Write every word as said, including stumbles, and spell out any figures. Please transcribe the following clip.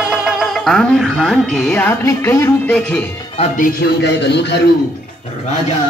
आमिर खान के आपने कई रूप देखे, अब देखिए उनका एक अनोखा रूप, राजा।